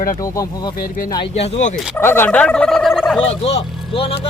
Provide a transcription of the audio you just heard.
બેટા ટોપા ફોપા પહેરી પહેરીને આવી ગયા, જુઓ કે. હા, ગંડાળ ગોતો તમે તાર. જો જો જો, નકર.